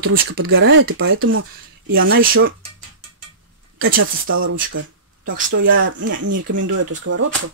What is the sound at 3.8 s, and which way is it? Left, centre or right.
Speech, right.